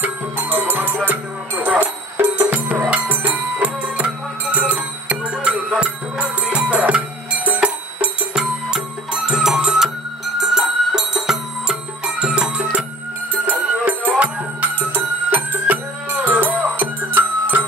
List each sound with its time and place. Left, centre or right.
0.0 s music: right